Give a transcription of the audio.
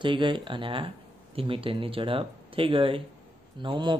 થઈ ગઈ અને આ ધીમી ટ્રેનની ઝડપ થઈ ગઈ. નવમો.